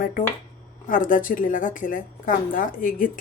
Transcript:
Tomato अर्धा चिरलेला घातलेला आहे, कांदा एक घेतला.